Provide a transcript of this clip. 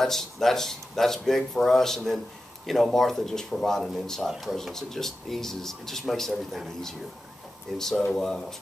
That's big for us. And then, you know, Martha just provided an inside presence. It just makes everything easier. And so I was